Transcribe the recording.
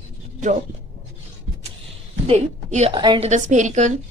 Drop. Then and the spherical.